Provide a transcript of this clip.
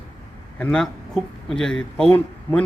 यांना खूप म्हणजे पाहून मन.